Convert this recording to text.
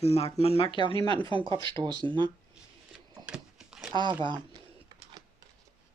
Mag. Man mag ja auch niemanden vom Kopf stoßen, ne? Aber.